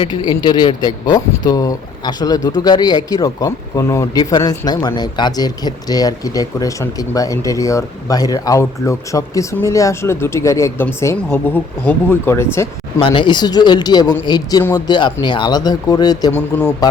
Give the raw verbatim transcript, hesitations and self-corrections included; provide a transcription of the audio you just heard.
এটির ইন্টেরিয়র দেখব। তো আসলে দুটো গাড়ি একই রকম, কোনো ডিফারেন্স নাই, মানে কাজের ক্ষেত্রে আর কি, ডেকোরেশন কিংবা ইন্টেরিয়র, বাইরের আউটলুক সব কিছু মিলে আসলে দুটি গাড়ি একদম সেম, হুবহু হুবহুই করেছে। মানে ইসুজু এলটি এবং এইচ জির মধ্যে আপনি আলাদা করে তেমন কোনো।